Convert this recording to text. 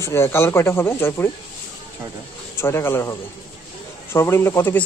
Colour কয়টা হবে জয়পুরি? ছয়টা। ছয়টা কালার হবে। সর্বনিম্ন কত পিস?